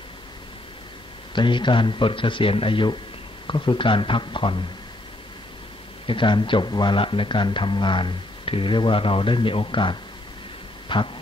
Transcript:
แต่การปลดเกษียณอายุก็คือการพักผ่อน ในการจบวาระในการทำงานถือเรียกว่าเราได้มีโอกาส พัก